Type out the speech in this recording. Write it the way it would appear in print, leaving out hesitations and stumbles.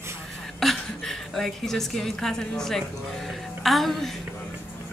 Like, he just came in class and he was like,